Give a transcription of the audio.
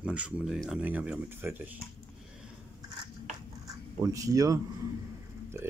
Man schon mal den Anhänger wieder mit fertig. Und hier der